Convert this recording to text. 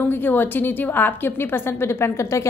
कि वो अच्छी नहीं थी, आपकी अपनी पसंद पे डिपेंड करता है कि।